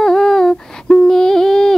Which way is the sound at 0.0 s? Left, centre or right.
Centre.